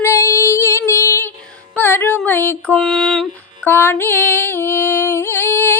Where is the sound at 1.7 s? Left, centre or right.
Left.